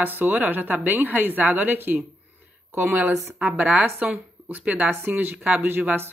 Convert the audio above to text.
Vassoura, ó, já tá bem enraizado, olha aqui como elas abraçam os pedacinhos de cabos de vassoura.